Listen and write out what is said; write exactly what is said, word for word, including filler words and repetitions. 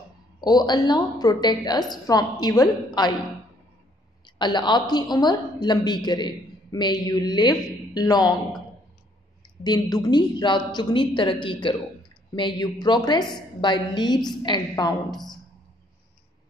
O Allah, protect us from evil eye. अल्लाह आपकी उम्र लंबी करे। May you live long. दिन दुगनी रात चुगनी तरक्की करो। May you progress by leaps and bounds.